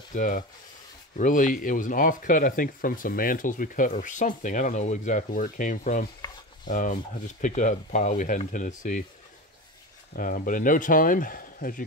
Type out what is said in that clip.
Really, it was an offcut, I think, from some mantels we cut or something. I don't know exactly where it came from. I just picked it out of the pile we had in Tennessee. But in no time, as you